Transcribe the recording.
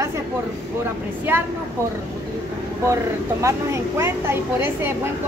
Gracias por apreciarnos, por tomarnos en cuenta y por ese buen